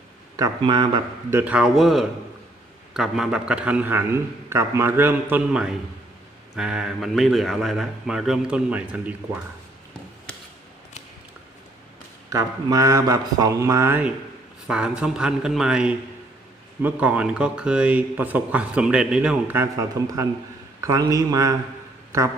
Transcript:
กลับมาแบบ The Tower กลับมาแบบกระทันหัน กลับมาเริ่มต้นใหม่ มันไม่เหลืออะไรแล้ว มาเริ่มต้นใหม่กันดีกว่า กลับมาแบบสองไม้ สานสัมพันธ์กันใหม่ เมื่อก่อนก็เคยประสบความสำเร็จในเรื่องของการสานสัมพันธ์ ครั้งนี้มากลับ